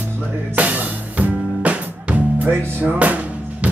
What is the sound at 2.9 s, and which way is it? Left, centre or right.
Speech, right.